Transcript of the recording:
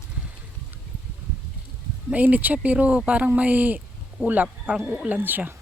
Mainit siya pero parang may ulap, parang uulan siya.